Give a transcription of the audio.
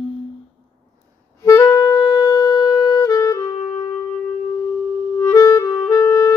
(no speech)